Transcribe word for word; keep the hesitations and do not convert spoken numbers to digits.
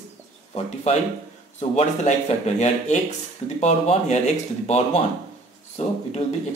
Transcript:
forty-five. So what is the like factor? Here x to the power one, here x to the power one. So it will be x.